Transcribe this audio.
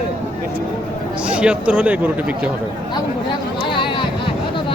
76 হলে এই গরুটি বিক্রি হবে।